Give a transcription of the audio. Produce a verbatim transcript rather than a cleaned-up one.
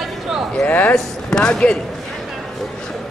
Yes, now get it.